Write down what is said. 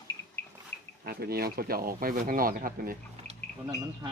ตัวนี้น้องทศจะออกไม่เบิ่งข้างนอกนะครับตัวนี้ ตัวนั้นมัน